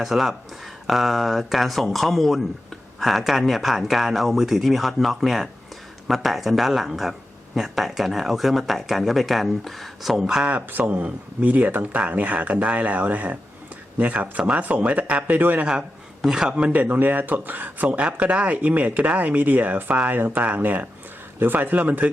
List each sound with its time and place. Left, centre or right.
0.0 s speech: centre
10.2 s a man's voice: centre
10.7 s speech: right
16.2 s a man's voice: centre
16.8 s speech: right